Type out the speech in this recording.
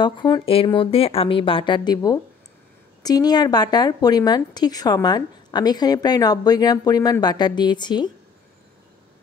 তখন এর মধ্যে আমি বাটার দিব। চিনি আর বাটার পরিমাণ ঠিক সমান। আমি এখানে প্রায় 90 গ্রাম পরিমাণ বাটার দিয়েছি।